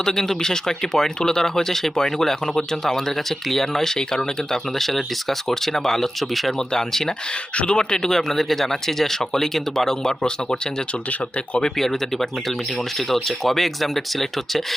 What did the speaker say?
তো কিন্তু বিশেষ কয়েকটি পয়েন্ট তুলে ধরা হয়েছে, সেই পয়েন্টগুলো এখনও পর্যন্ত আমাদের কাছে ক্লিয়ার নয়, সেই কারণে কিন্তু আপনাদের সাথে ডিসকাস করছি না বা আলোচ্য বিষয়ের মধ্যে আনছি না। শুধুমাত্র এটুকুই আপনাদেরকে জানাচ্ছি যে সকলেই কিন্তু বারংবার প্রশ্ন করছেন যে চলতি সপ্তাহে কবে পিআরবিতে ডিপার্টমেন্টাল মিটিং অনুষ্ঠিত হচ্ছে, কবে exam date select হচ্ছে।